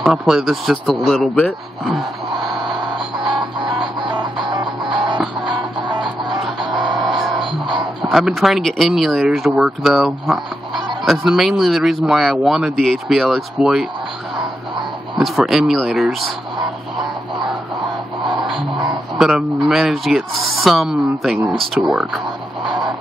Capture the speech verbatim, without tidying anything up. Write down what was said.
I'll play this just a little bit. I've been trying to get emulators to work, though. That's mainly the reason why I wanted the H B L exploit, is for emulators. But I've managed to get some things to work.